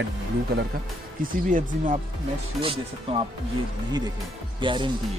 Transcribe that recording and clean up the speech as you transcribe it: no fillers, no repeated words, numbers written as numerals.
Blue colour का। किसी भी एफजी में आप, मैं श्योर दे सकता हूँ आप ये नहीं देखेंगे, गारंटी।